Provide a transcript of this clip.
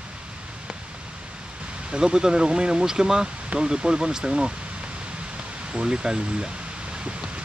Εδώ που ήταν η ρωγμή είναι μούσκεμα και όλο το υπόλοιπο είναι στεγνό. Πολύ καλή δουλειά.